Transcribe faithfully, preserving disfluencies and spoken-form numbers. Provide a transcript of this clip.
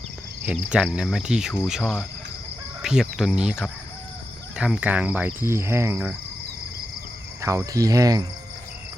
เห็นจันทร์นะมาที่ชูช่อ เพียบต้นนี้ครับ ท่ามกลางใบที่แห้ง เถาที่แห้ง